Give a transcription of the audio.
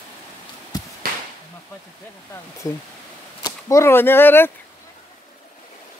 Es más pacha que esa está. Sí. Burro, vení a ver esto.